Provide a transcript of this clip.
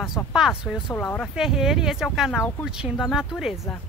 Passo a passo. Eu sou Laura Ferreira e esse é o canal Curtindo a Natureza.